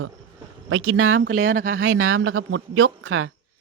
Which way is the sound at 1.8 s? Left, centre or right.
Right.